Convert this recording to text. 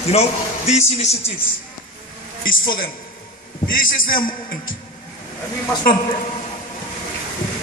You know, these initiatives is for them. This is their moment. And we must not.